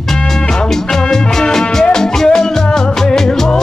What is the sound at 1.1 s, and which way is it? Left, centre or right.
Music, centre.